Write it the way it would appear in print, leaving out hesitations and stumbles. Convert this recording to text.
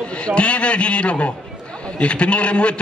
Die will ich nicht gehen. Ich bin nur eine Mutter.